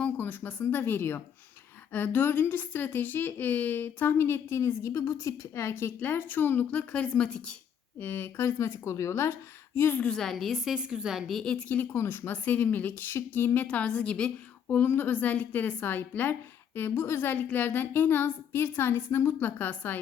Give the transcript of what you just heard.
Konuşmasında veriyor. Dördüncü strateji, tahmin ettiğiniz gibi bu tip erkekler çoğunlukla karizmatik oluyorlar. Yüz güzelliği, ses güzelliği, etkili konuşma, sevimlilik, şık giyinme tarzı gibi olumlu özelliklere sahipler. Bu özelliklerden en az bir tanesine mutlaka sahip.